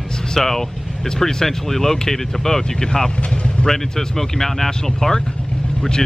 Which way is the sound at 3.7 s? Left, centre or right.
Centre.